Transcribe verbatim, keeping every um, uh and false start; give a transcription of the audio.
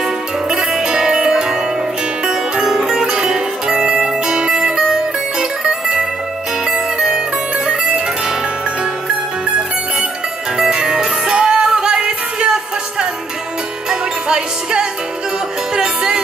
O sol vai se afastando, a noite vai chegando, trazendo.